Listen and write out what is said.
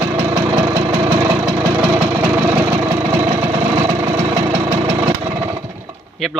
เรียบ